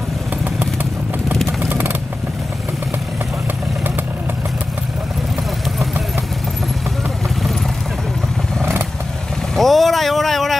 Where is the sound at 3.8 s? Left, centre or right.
Right.